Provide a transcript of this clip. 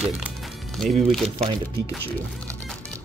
Maybe we can find a Pikachu.